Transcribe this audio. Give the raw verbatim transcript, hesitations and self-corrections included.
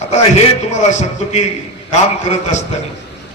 आता हे तुम्हाला सांगतो की काम करत असताना.